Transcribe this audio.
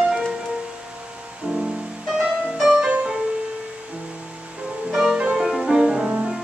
(no speech)